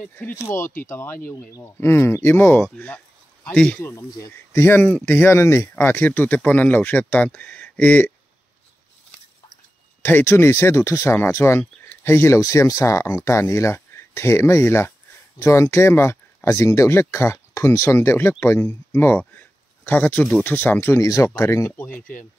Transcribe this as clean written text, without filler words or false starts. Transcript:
Thil chu ti tam ngai niu ngei mo. I maw ti hian ani a thlir tu te pawn an lo hriat tan i theih chu ni se duhthusam ah chuan hei hi lo siam sa ang ta ni la theh mai ila chuan tlema a zing deuh hlek kha phun sawn deuh hlek pawhin maw kha kha chu duhthusam chu nih zawk ka ring.